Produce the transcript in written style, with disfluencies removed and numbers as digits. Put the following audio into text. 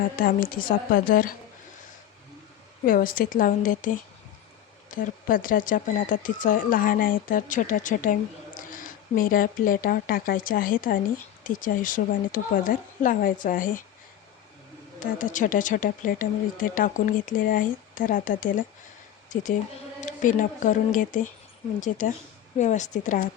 आता मी तिचा पदर व्यवस्थित लावून देते. तर पदराच्या पण आता तिचं लहान आहे, तर छोट्या छोट्या मिऱ्या प्लेटा टाकायच्या आहेत आणि तिच्या हिशोबाने तो पदर लावायचा आहे. तर आता छोट्या छोट्या प्लेटा मी इथे टाकून घेतलेल्या आहेत. तर आता त्याला तिथे पिनअप करून घेते, म्हणजे त्या व्यवस्थित राहतात.